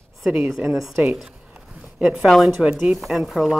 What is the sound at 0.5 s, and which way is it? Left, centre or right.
A woman's voice, centre.